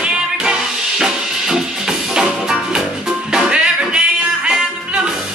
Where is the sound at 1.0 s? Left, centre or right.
Centre.